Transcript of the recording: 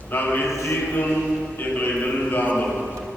நாங்கள் எத்தீங்கும் எங்களை நெருங்காமல்.